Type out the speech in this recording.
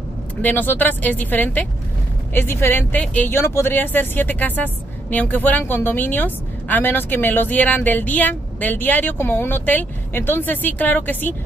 De nosotras es diferente. Es diferente. Yo no podría hacer 7 casas, ni aunque fueran condominios, a menos que me los dieran del día, del diario, como un hotel. Entonces sí, claro que sí.